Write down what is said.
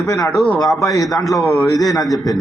చనిపోయినాడు ఆ అబ్బాయి దాంట్లో ఇదే అని చెప్పింది.